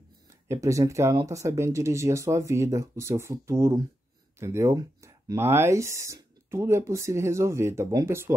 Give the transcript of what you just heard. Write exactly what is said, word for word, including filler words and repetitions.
Representa que ela não tá sabendo dirigir a sua vida, o seu futuro, entendeu? Mas tudo é possível resolver, tá bom, pessoal?